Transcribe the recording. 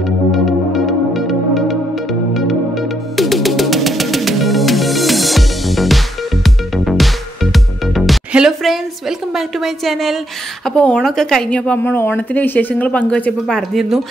Hello friends, welcome back to my channel. അപ്പോൾ ഓണമൊക്കെ കഴിഞ്ഞപ്പോൾ നമ്മൾ ഓണത്തിന്റെ വിശേഷങ്ങൾ പങ്കുവച്ചപ്പോൾ പറഞ്ഞിരുന്നു.